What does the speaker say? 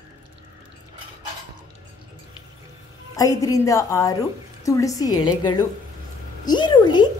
5ರಿಂದ 6 ತುಳಸಿ ಎಳೆಗಳು, ಈರುಳ್ಳಿ.